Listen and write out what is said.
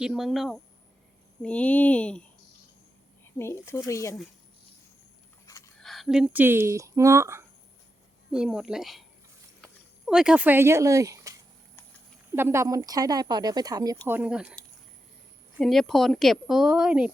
กินเมืองนอก นี่ นี่ทุเรียน ลิ้นจี่เงาะ มีหมดแหละ โอ้ยกาแฟเยอะเลย ดำๆมันใช้ได้เปล่าเดี๋ยวไปถามยายพรก่อน เห็นยายพรเก็บ โอ้ยนี่